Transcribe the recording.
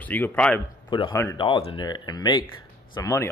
So you could probably put $100 in there and make some money.